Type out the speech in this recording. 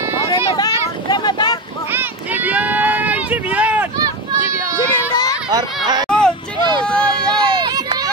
Jibian, Jibian, Jibian.